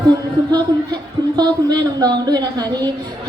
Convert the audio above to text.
คุณพ่อคุณแม่น้องๆด้วยนะคะที่